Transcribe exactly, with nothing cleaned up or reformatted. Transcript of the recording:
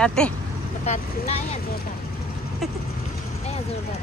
आते।